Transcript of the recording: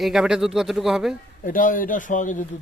এই গাভীটার দুধ কতটুকু হবে? এটা 1.25 কেজি দুধ।